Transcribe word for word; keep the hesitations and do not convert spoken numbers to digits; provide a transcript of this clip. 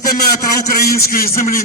Метра української землі.